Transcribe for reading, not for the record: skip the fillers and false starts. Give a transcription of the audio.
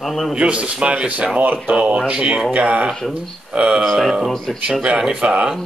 Eustace Miles è morto circa 5 anni fa.